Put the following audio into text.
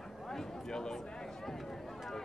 Yellow.